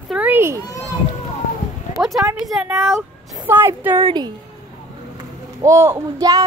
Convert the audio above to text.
3. What time is it now? It's 5:30. Well, Dad.